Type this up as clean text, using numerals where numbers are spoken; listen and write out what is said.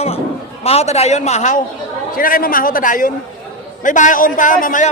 Mahaw ta dayon, mahaw. Sino kay mamahaw ta dayon? May baon pa mamaya.